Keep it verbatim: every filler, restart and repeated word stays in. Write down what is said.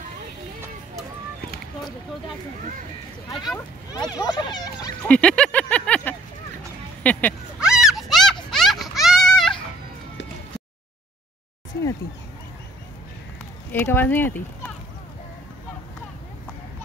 नहीं आती, एक आवाज़ नहीं आती।